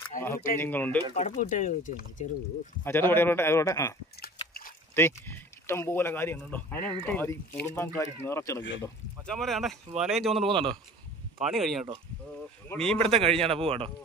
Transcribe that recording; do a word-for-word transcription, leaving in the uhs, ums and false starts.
ആ കുഞ്ഞുങ്ങളുണ്ട്. ആ ചെറു പടയോട്ടെ അതുകൊട്ടെ. ആ ദേ ഇഷ്ടം പോലെ കാര്യമുണ്ടോ, കാരി പുളുന്താൻ കാരി നിറച്ചിടക്കും കേട്ടോ. മച്ചാൻ ആണ്ടേ വലയും ചോന്നിട്ട് പോകുന്നുണ്ടോ. പണി കഴിഞ്ഞ കേട്ടോ, മീൻ പിടുത്തം കഴിഞ്ഞാണ് പോവാ കേട്ടോ.